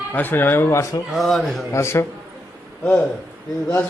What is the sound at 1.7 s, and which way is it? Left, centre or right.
Speech, left.